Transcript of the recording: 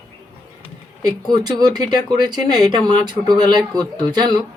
এই কচু বটিটা করেছি না, এটা মা ছোটোবেলায় করতো জানো।